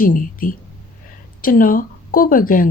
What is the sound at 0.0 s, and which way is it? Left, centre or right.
Speech, left.